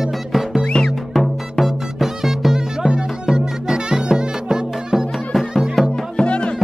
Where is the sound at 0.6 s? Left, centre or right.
Left.